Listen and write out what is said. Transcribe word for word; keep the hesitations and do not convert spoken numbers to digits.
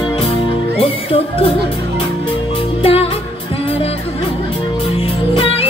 男だったら。